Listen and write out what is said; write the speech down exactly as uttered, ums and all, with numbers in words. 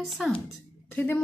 Interesant. Trei de